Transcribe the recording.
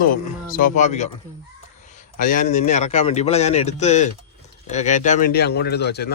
സ്വാഭാവികം. അത് ഞാൻ നിന്നെ ഇറക്കാൻ വേണ്ടി, ഇവിടെ ഞാൻ എടുത്ത് കയറ്റാൻ വേണ്ടി അങ്ങോട്ട് എടുത്ത് വെച്ചത്.